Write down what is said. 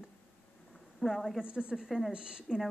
Well, I guess just to finish, you know,